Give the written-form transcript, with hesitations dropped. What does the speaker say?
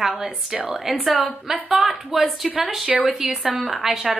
Palette still. And so my thought was to kind of share with you some eyeshadow